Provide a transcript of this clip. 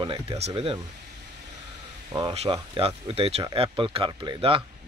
Connect, ia să vedem. Așa, ia, uite aici, Apple CarPlay, da?